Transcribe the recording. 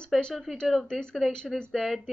Special feature of this collection is that